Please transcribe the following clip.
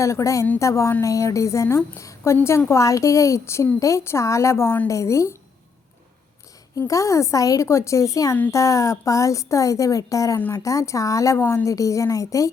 కూడా ఎంత బాగున్నాయో డిజైన్. కొంచెం క్వాలిటీగా ఇచ్చింటే చాలా బాగుండేది. ఇంకా సైడ్కి వచ్చేసి అంత పర్ల్స్తో అయితే పెట్టారనమాట. చాలా బాగుంది డిజైన్ అయితే.